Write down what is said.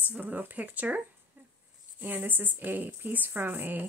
This is a little picture, and this is a piece from a